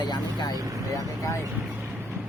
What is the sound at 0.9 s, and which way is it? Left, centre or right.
Speech, left.